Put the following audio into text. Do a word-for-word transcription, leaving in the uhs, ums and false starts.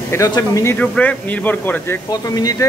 এটা হচ্ছে মিনিট উপরে নির্ভর করে যে কত মিনিটে।